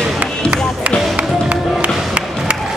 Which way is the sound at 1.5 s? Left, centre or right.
Right.